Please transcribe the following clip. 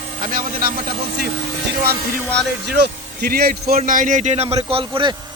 আমি আমাদের নাম্বারটা বলছি, 01318038498, এই নাম্বারে কল করে।